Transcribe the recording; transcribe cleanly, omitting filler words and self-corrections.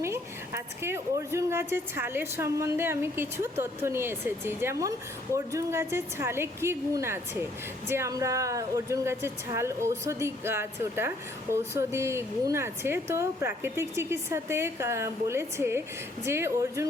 আজকে অর্জুন গাছের ছালের সম্বন্ধে আমি কিছু তথ্য নিয়ে এসেছি। যেমন অর্জুন গাছের ছালে কি গুণ আছে, যে আমরা অর্জুন গাছের ছাল ঔষধি গাছ, ওটা ঔষধি গুণ আছে। তো প্রাকৃতিক চিকিৎসাতে বলেছে যে অর্জুন।